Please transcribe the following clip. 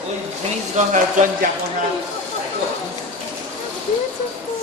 我以前一直当他的专家，帮他采购。